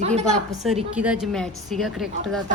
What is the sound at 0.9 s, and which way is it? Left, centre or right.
A woman's voice, centre.